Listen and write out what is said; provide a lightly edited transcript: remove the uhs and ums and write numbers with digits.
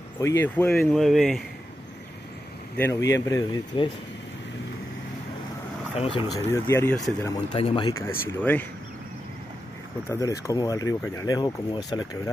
Hoy es jueves 9 de noviembre de 2003. Estamos en los servicios diarios desde la montaña mágica de Siloé, contándoles cómo va el río Cañaveralejo, cómo va hasta la quebrada.